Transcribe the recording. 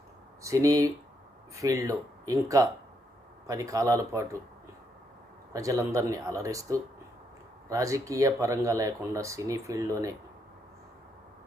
సినీ ఫీల్డ్లో ఇంకా 10 కాలాల పాటు ప్రజలందరినీ అలరిస్తూ, రాజకీయ పరంగా లేకుండా సినీ ఫీల్డ్లోనే.